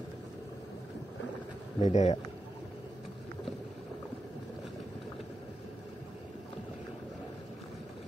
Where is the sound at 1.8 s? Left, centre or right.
Left.